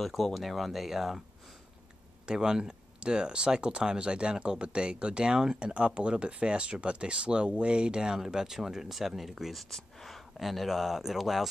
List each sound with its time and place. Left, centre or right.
0.0 s speech: centre
2.2 s speech: centre